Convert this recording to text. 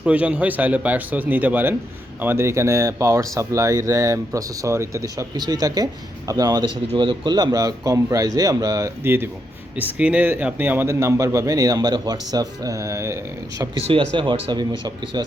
প্রয়োজন হয় তাহলে পার্টসও নিতে পারেন। আমাদের এখানে power supply, RAM, processor ইত্যাদি সব কিছুই থাকে। আপনারা আমাদের সাথে যোগাযোগ করলে আমরা কম প্রাইসে আমরা দিয়ে দিব। স্ক্রিনে আপনি আমাদের নাম্বার পাবেন, এই নাম্বারে হোয়াটসঅ্যাপ সব কিছুই আছে, হোয়াটসঅ্যাপ, ইমো সব কিছু আছে।